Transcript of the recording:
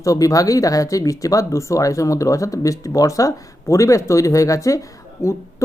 বিভাগেই দেখা যাচ্ছে বৃষ্টিপাত 200-250-র মধ্যে রয়েছে, অর্থাৎ বর্ষার পরিবেশ তৈরি হয়ে গেছে। উত্তর।